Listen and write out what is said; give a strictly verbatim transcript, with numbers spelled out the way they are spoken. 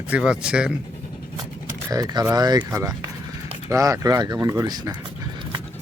দেখতে পাচ্ছেন, এই খাড়া, এই খাড়া, রাখ রাখ, এমন করিস না।